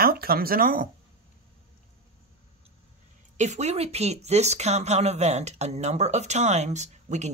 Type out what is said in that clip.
Outcomes in all. If we repeat this compound event a number of times, we can